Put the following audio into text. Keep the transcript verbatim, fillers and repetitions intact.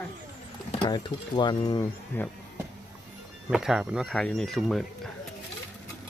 ขายทุกวันครับ แม่ค้าเป็นว่าขายอยู่นี่ซุมื้อ